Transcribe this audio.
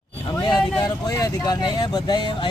અમને અધિકાર, કોઈ અધિકાર નહીં है. બધા.